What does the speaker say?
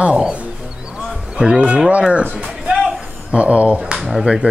There goes the runner. Uh-oh. I think they